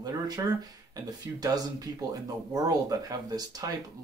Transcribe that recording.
Literature, and the few dozen people in the world that have this type.